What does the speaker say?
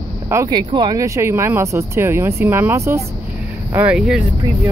Okay, cool. I'm going to show you my muscles too. You want to see my muscles? All right, here's a preview.